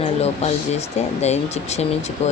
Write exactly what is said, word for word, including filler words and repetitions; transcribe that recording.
లోపాలు చేస్తే దయించి క్షమించి.